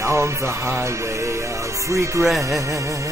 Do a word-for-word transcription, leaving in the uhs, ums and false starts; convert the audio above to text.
On the highway of regret.